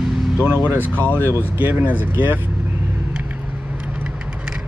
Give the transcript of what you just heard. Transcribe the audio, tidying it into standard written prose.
Don't know what it's called. It was given as a gift.